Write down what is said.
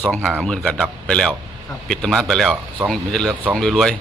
25 หมื่นก็ดับไปแล้ว ครับ ปิดตำนานไปแล้วสองมีแต่เรื่องสองรวยๆ